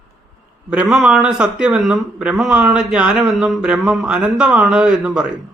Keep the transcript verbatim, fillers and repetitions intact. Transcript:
ബ്രഹ്മമാണ് സത്യമെന്നും ബ്രഹ്മമാണ് ജ്ഞാനമെന്നും ബ്രഹ്മം അനന്തമാണ് എന്നും പറയുന്നു.